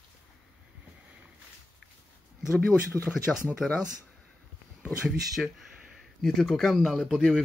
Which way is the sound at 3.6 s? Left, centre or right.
Centre.